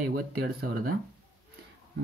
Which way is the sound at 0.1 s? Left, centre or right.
Right.